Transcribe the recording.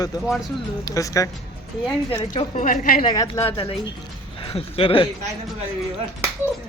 होतं. तोंड सुजलं होतं. कसं काय? यांनी त्याला चोकोबार खायला घातला होता लई. खरं. काय नको.